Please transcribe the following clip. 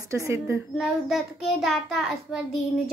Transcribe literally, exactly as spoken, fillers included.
सिद्ध। नवदत्त के दाता असवर दीन।